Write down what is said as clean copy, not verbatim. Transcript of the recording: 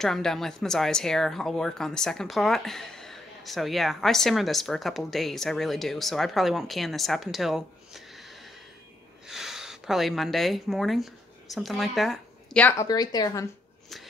I'm done with Maziah's hair, I'll work on the second pot. So yeah, I simmer this for a couple of days. I really do. So I probably won't can this up until probably Monday morning, something like that. Yeah, I'll be right there, hun.